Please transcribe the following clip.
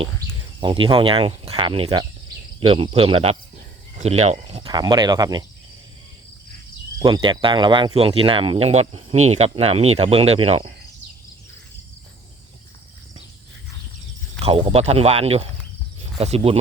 หม่องที่เฮาย่างข้ามนี่ก็เริ่มเพิ่มระดับขึ้นแล้ว ข้ามบ่ได้แล้วครับนี่ ความแตกต่างระหว่างช่วงที่น้ำยังบ่มีกับน้ำมี ถ้าเบิ่งเด้อพี่น้อง ข้าวก็บ่ทันหว่านอยู่ ก็สิบุญ